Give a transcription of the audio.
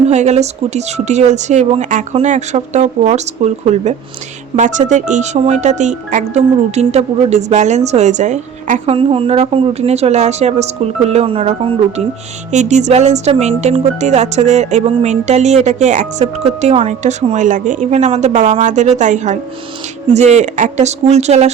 হয়ে গেল স্কুটি ছুটি চলছে এবং এখনও এক সপ্তাহ পর স্কুল খুলবে। বাচ্চাদের এই সময়টাতেই একদম রুটিনটা পুরো ডিসব্যালেন্স হয়ে যায়। এখন অন্যরকম রুটিনে চলে আসে, আবার স্কুল খুললে অন্যরকম রুটিন। এই ডিসব্যালেন্সটা মেনটেন করতেই বাচ্চাদের এবং মেন্টালি এটাকে অ্যাকসেপ্ট করতেই অনেকটা সময় লাগে। ইভেন আমাদের বাবা মাদেরও তাই হয় যে একটা স্কুল চলার।